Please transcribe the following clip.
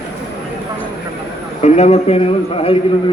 എല്ലാ ഭക്തജനങ്ങളും സഹകരിക്കണമെന്ന്.